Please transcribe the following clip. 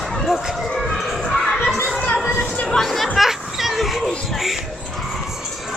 Bok. Kamerzysta, zaraz cię walnę ten wózek.